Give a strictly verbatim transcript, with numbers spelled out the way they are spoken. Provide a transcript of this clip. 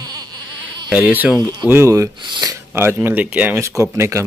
खैरियत से होंगे। ओए ओए, आज मैं लेके आया हूँ इसको अपने कमरे।